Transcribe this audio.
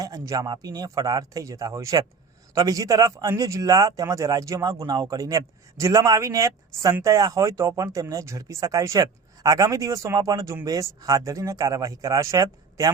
અંજામ આપીને ફરાર થઈ જતા હોય છે, તો બીજી તરફ અન્ય જિલ્લા તેમજ રાજ્યમાં ગુનાઓ કરીને જિલ્લામાં આવીને સંતાયા હોય તો પણ તેમને ઝડપી શકાય છે. આગામી દિવસોમાં પણ ઝુંબેશ હાથ ધરીને કાર્યવાહી કરાશે તેમ.